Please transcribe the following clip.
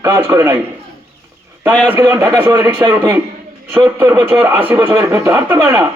কাজ করে নাই। তাই আজকে যখন ঢাকা শহরে রিক্সায় উঠি, 70 বছর 80 বছরের বৃদ্ধ হাঁটতে পারে না।